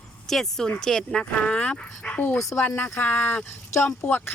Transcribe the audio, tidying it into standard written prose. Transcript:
707 นะคะ ปู่สุวรรณคา จอมปลวก